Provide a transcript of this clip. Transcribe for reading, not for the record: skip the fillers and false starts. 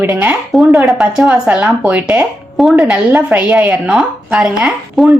விடுங்க. பூண்டோட பச்சை வாசம்லாம் போயிட்டு பூண்டு நல்லா ஃப்ரை ஆயிடணும். பாருங்க, பூண்டு.